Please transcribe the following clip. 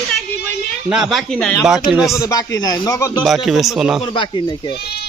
না, বাকি নাই। বাকি নগদে বাকি নাই, নগদ 10 বাকি বেচবো না। কোনো বাকি নাই কে।